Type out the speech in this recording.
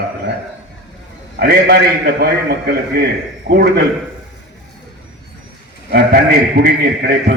அதே மாதிரி இந்த பகுதி மக்களுக்கு கூடுதல் தண்ணீர், குடிநீர் கிடைப்பது.